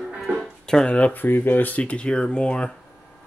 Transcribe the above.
Turn it up for you guys so you could hear it more.